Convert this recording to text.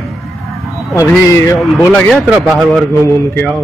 अभी बोला गया थोड़ा बाहर बाहर घूम घूम के आओ।